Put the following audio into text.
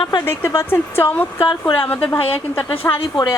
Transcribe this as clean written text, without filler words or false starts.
আপনারা দেখতে পাচ্ছেন চমৎকার করে আমাদের ভাইয়া কিন্তু একটা শাড়ি পরে।